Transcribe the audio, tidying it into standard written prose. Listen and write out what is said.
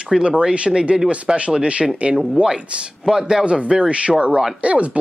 Creed Liberation, they did do a special edition in white, but that was a very short run. It was